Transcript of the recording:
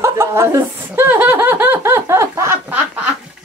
Does.